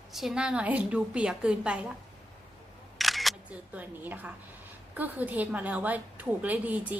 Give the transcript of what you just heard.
เช็ดหน้าหน่อย ดูเปียกเกินไปละ มาเจอตัวนี้นะคะ ก็คือ test มาแล้วว่าถูกและดีจริง